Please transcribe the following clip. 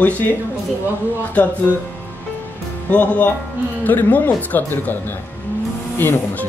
美味しい？ふわふわ。 2つふわふわ。鶏もも使ってるからね、いいのかもしれない。